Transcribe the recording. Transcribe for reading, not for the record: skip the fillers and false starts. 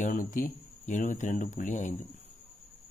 772.5.